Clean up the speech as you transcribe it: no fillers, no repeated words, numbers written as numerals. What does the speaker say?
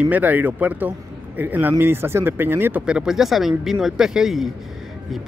Primer aeropuerto en la administración de Peña Nieto, pero pues ya saben, vino el Peje y